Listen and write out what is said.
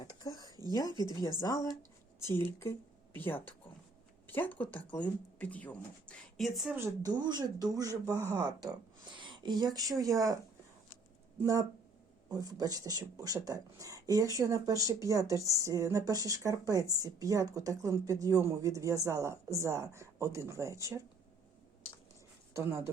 П'ятках я відв'язала тільки п'ятку. П'ятку та клин підйому. І це вже дуже-дуже багато. І якщо я на... Ой, вибачте, що шатаю. І якщо я на першій п'яточці, на першій шкарпетці п'ятку та клин підйому відв'язала за один вечір, то на